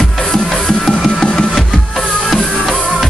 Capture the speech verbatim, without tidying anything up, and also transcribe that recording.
(no speech)